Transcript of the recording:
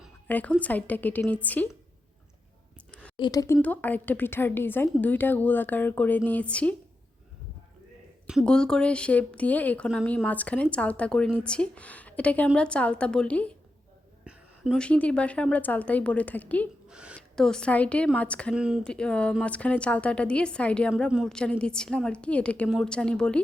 আর এখন সাইডটা কেটে নিচ্ছি। এটা কিন্তু আরেকটা পিঠার ডিজাইন, দুইটা গোল আকার করে নিয়েছি। গোল করে শেপ দিয়ে এখন আমি মাঝখানে চালতা করে নিচ্ছি। এটাকে আমরা চালতা বলি, নরসিংদীর বাসায় আমরা চালতাই বলে থাকি। তো সাইডে মাঝখানে চালতাটা দিয়ে সাইডে আমরা মোরচানি দিচ্ছিলাম আর কি, এটাকে মোরচানি বলি।